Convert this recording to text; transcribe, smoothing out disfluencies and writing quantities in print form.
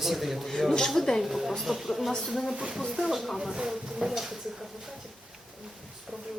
Засідання, то я Ну швиденько просто нас сюди не пропустили камеру. Цих адвокатів спробую.